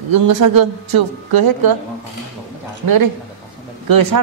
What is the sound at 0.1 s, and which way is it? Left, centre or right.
A woman's voice, right.